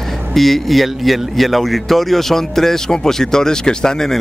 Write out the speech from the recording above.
Y el auditorio son tres compositores que están en el